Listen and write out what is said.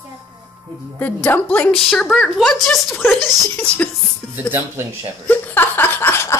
The dumpling sherbet? What did she just... The dumpling shepherd.